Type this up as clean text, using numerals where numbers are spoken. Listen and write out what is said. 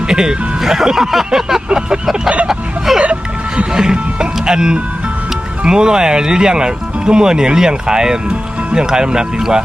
อัน หมูน้อยอะเลี้ยงอ่ะทุกมื้อนี่เลี้ยงขายน้ำหนักดีกว่า